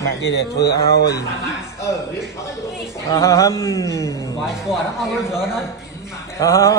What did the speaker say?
ម៉ាក់គេអ្នកធ្វើឲ្យអហឹម បាយស្គាល់អស់លុយច្រើនហើយ។ អ។